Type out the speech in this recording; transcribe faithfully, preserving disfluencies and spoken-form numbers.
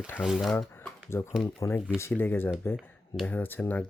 ঠান্ডা যখন অনেক বেশি লেগে যাবে, দেখা যাচ্ছে নাক।